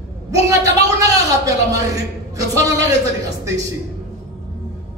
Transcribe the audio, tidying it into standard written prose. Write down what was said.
Bongata ba rona ra rapela mare re tshwana la re etsa di-station.